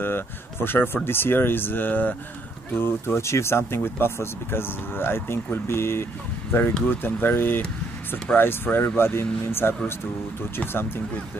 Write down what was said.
For sure for this year is to achieve something with Pafos, because I think will be very good and very surprise for everybody in Cyprus to achieve something with.